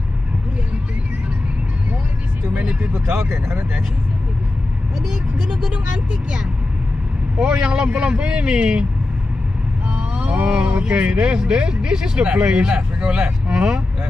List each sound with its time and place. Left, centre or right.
2.8 s speech: right
7.3 s speech: right
9.8 s speech: right